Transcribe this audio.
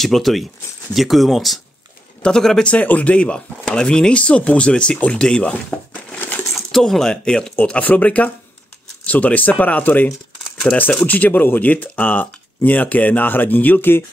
Chiplotový. Děkuju moc. Tato krabice je od Davea, ale v ní nejsou pouze věci od Davea. Tohle je od Afrobrika, jsou tady separátory, které se určitě budou hodit a nějaké náhradní dílky.